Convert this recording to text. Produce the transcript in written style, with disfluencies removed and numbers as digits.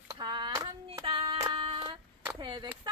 갑니다. 태백산.